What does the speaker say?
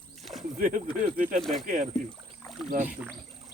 যে যেটা দেখে আর কি। যাচ্ছে।